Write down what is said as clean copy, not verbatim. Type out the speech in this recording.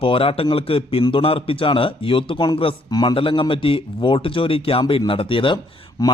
പോരാട്ടങ്ങൾക്ക് പിന്തുണ അർപ്പിച്ചാണ് യൂത്ത് കോൺഗ്രസ് മണ്ഡലം കമ്മിറ്റി വോട്ട് ചോരി ക്യാമ്പയിൻ നടത്തിയത്.